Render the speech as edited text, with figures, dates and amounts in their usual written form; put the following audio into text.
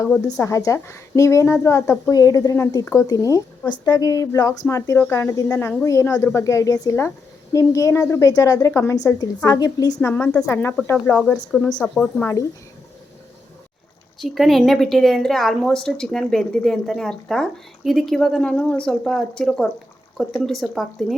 ಆಗೋದು ಸಹಜ. ನೀವೇನಾದರೂ ಆ ತಪ್ಪು ಹೇಳಿದ್ರೆ ನಾನು ತಿದ್ಕೋತೀನಿ. ಹೊಸ್ದಾಗಿ ವ್ಲಾಗ್ಸ್ ಮಾಡ್ತಿರೋ ಕಾರಣದಿಂದ ನನಗೂ ಏನೂ ಅದ್ರ ಬಗ್ಗೆ ಐಡಿಯಾಸ್ ಇಲ್ಲ. ನಿಮ್ಗೇನಾದರೂ ಬೇಜಾರಾದರೆ ಕಮೆಂಟ್ಸಲ್ಲಿ ತಿಳಿಸಿ. ಹಾಗೆ ಪ್ಲೀಸ್ ನಮ್ಮಂಥ ಸಣ್ಣ ಪುಟ್ಟ ವ್ಲಾಗರ್ಸ್ಗೂ ಸಪೋರ್ಟ್ ಮಾಡಿ. ಚಿಕನ್ ಎಣ್ಣೆ ಬಿಟ್ಟಿದೆ ಅಂದರೆ ಆಲ್ಮೋಸ್ಟ್ ಚಿಕನ್ ಬೆಂದಿದೆ ಅಂತಲೇ ಅರ್ಥ. ಇದಕ್ಕೆ ಇವಾಗ ನಾನು ಸ್ವಲ್ಪ ಹಚ್ಚಿರೋ ಕೊತ್ತಂಬರಿ ಸೊಪ್ಪು ಹಾಕ್ತೀನಿ.